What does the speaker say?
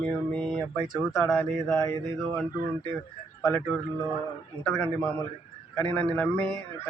మీ అబ్బాయి చదువుతాడా లేదా ఏదేదో అంటూ ఉంటే పల్లెటూరులో ఉంటుంది కండి మామూలుగా. కానీ నన్ను నమ్మి.